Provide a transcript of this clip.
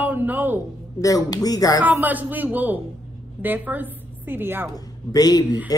Know that we got how much we wore that first CD out. Baby.